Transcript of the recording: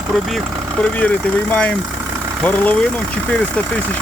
Пробіг перевірити, виймаємо горловину, 400 тисяч.